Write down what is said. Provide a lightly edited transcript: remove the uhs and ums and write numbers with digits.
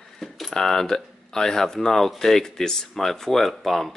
And I have now take this my fuel pump.